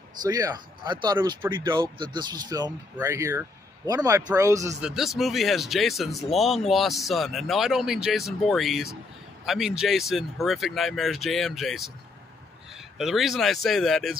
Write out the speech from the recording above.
So yeah, I thought it was pretty dope that this was filmed right here. One of my pros is that this movie has Jason's long-lost son. And no, I don't mean Jason Voorhees. I mean Jason, Horrific Nightmares JM Jason. Now, the reason I say that is